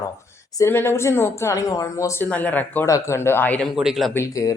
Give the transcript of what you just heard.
സിനിമേനെ കുറിച്ച് നോക്കുകയാണെങ്കിൽ ഓൾമോസ്റ്റ് നല്ല റെക്കോർഡൊക്കെ ഉണ്ട്. 1000 കോടി ക്ലബിൽ കയറി.